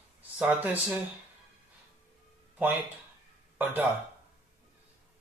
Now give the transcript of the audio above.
37.18.